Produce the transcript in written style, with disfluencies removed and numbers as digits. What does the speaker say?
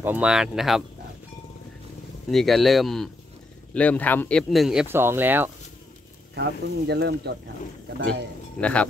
ประมาณนะครับ นี่ก็เริ่มทำ F1 F2 แล้ว ครับเพิ่งจะเริ่มจดครับก็ได้ นะครับ